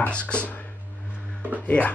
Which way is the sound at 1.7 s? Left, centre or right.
Left.